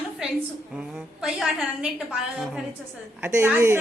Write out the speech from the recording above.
Friends పోయి వాటి అన్నిటి పలకరించి వస్తుంది. అయితే ఇది.